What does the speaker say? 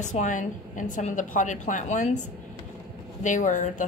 This one and some of the potted plant ones, they were the